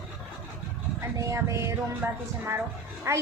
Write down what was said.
અને હવે રૂમ બાકી છે મારો. આ.